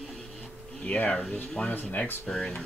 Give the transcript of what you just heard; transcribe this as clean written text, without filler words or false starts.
Yeah, we're just playing as an expert and